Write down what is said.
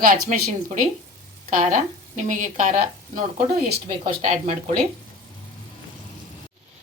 ಹಸಿಮೆಣ್ಸಿನ ಪುಡಿ, ಖಾರ, ನಿಮಗೆ ಖಾರ ನೋಡಿಕೊಂಡು ಎಷ್ಟು ಬೇಕೋ ಅಷ್ಟು ಆ್ಯಡ್ ಮಾಡ್ಕೊಳ್ಳಿ.